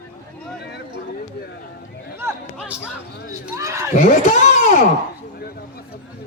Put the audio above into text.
కేక!